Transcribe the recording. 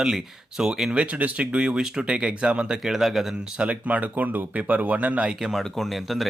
So "In which district do you wish to take exam?" ಅಂತ ಕೇಳಿದಾಗ ಅದನ್ನು select ಮಾಡಿಕೊಂಡು ಪೇಪರ್ 1 ಅನ್ನು ಆಯ್ಕೆ ಮಾಡಿಕೊಂಡೆ ಅಂತಂದ್ರೆ.